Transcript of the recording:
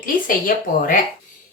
இட்லி செய்ய போகிறேன்.